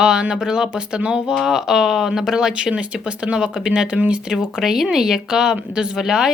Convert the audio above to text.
Набрала чинності постанова Кабінету міністрів України, яка дозволяє.